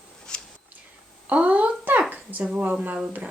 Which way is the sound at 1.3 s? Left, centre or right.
Right.